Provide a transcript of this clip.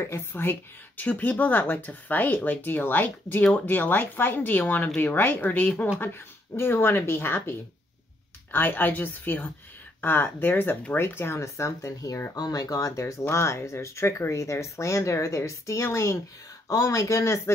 It's like two people that like to fight. Like, do you like fighting? Do you want to be right, or do you want to be happy? I just feel there's a breakdown of something here. Oh my God, there's lies, there's trickery, there's slander, there's stealing. Oh my goodness, the